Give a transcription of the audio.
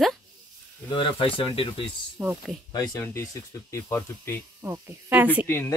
ಇದು 570 rupees. 570, 650, 450. Okay, fancy. 250 ಇಂದ.